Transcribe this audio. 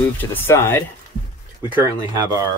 Move to the side. We currently have our